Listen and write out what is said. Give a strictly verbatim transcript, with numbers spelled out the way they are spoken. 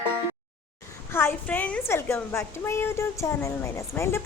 Hi friends, welcome back to my YouTube channel minus മൈലിന്റെ.